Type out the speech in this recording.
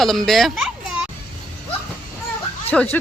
Bakalım bir. Ben de. Çocuk.